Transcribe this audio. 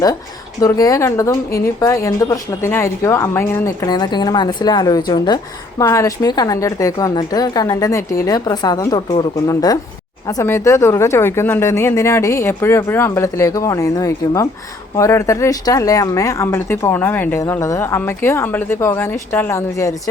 ദുർഗയെ കണ്ടതും ഇനിയിപ്പോൾ എന്ത് പ്രശ്നത്തിനായിരിക്കുമോ അമ്മ ഇങ്ങനെ നിൽക്കണേന്നൊക്കെ ഇങ്ങനെ മനസ്സിലാലോചിച്ചുകൊണ്ട് മഹാലക്ഷ്മി കണ്ണന്റെ അടുത്തേക്ക് വന്നിട്ട് കണ്ണന്റെ നെറ്റിയിൽ പ്രസാദം തൊട്ട് കൊടുക്കുന്നുണ്ട്. ആ സമയത്ത് ദുർഗ ചോദിക്കുന്നുണ്ട്, നീ എന്തിനാടി എപ്പോഴും എപ്പോഴും അമ്പലത്തിലേക്ക് പോകണേന്ന് ചോദിക്കുമ്പം ഓരോരുത്തരുടെ ഇഷ്ടമല്ലേ അമ്മേ അമ്പലത്തിൽ പോകണോ വേണ്ടേന്നുള്ളത്. അമ്മയ്ക്ക് അമ്പലത്തിൽ പോകാൻ ഇഷ്ടമല്ല എന്ന് വിചാരിച്ച്.